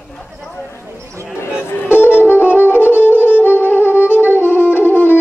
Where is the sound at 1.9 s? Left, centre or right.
Left.